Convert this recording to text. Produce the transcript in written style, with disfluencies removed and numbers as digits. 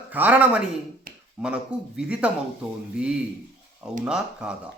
కారణమని మనకు విదితమవుతోంది. అవునా కాదా?